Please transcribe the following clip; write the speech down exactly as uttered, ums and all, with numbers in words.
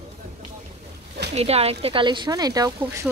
এটা আরেকটা কালেকশন, এটাও খুব সুন্দর।